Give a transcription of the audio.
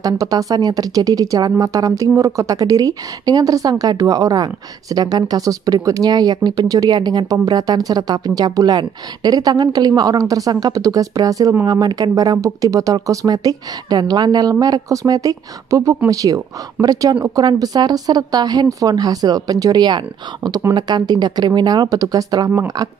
Petasan yang terjadi di Jalan Mataram Timur, Kota Kediri dengan tersangka 2 orang. Sedangkan kasus berikutnya yakni pencurian dengan pemberatan serta pencabulan. Dari tangan kelima orang tersangka, petugas berhasil mengamankan barang bukti botol kosmetik dan lanel merek kosmetik, bubuk mesiu, mercon ukuran besar, serta handphone hasil pencurian. Untuk menekan tindak kriminal, petugas telah mengaktifkan